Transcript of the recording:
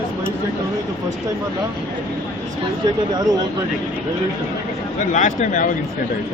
Spice jet ಅವರು ಇದು first time ಅಲ್ಲ. ಸ್ಪೈಸ್ ಜೆಟ್ಟಲ್ಲಿ ಯಾರೂ ಹೋಗಬೇಡಿ ದಯವಿಟ್ಟು. Sir, last time ಯಾವಾಗ ಇನ್ಸಿಡೆಂಟ್ ಆಯಿತು?